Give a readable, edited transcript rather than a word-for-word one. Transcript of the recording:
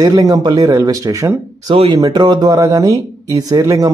Serilingampally railway station. So ఈ metro ద్వారా గానీ ఈ శేరిలింగం.